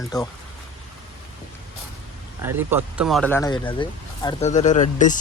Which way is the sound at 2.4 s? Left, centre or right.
Centre.